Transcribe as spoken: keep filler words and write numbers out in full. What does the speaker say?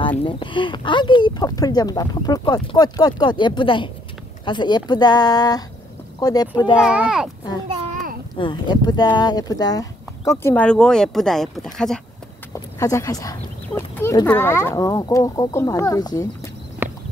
나왔네. 아기 이 퍼플 좀 봐. 퍼플 꽃, 꽃, 꽃, 꽃. 예쁘다 해. 가서 예쁘다. 꽃 예쁘다. 근데, 근데. 어, 예쁘다, 예쁘다. 꺾지 말고 예쁘다, 예쁘다. 가자. 가자, 가자. 여기로 가자. 어, 꺾, 꺾으면 안 되지.